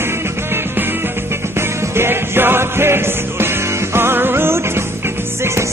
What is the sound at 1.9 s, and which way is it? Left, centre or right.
Music, right.